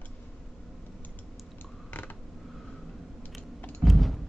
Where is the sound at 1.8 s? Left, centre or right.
Left.